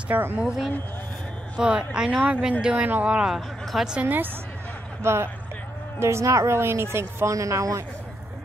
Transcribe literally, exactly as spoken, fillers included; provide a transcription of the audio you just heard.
Start moving. But I know I've been doing a lot of cuts in this, but there's not really anything fun, and I want.